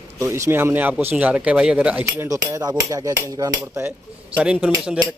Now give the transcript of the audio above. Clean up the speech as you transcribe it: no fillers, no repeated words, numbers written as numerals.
तो इसमें हमने आपको समझा रखा है भाई, अगर एक्सीडेंट होता है तो आपको क्या क्या चेंज कराना पड़ता है, सारी इन्फॉर्मेशन दे रखी।